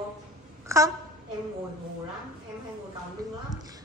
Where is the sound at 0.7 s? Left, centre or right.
Centre.